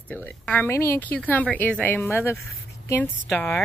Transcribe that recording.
Do it. Armenian cucumber is a motherfucking star.